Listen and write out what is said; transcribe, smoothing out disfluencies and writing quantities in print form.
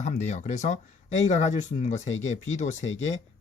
하면 돼요. 그래서 A가 가질 수 있는 거 3개, B도 3개,